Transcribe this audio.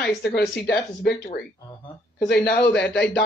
they're going to see death as victory. Because they know that they